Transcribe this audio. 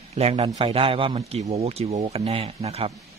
แรงดันไฟได้ว่ามันกี่โวลต์กี่โวลต์กันแน่นะครับ